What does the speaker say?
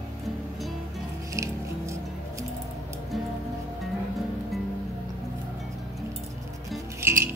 (no speech)